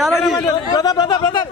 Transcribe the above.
Brother brother brother.